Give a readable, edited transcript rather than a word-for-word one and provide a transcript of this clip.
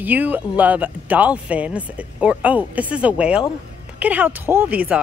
You love dolphins, or oh, this is a whale. Look at how tall these are.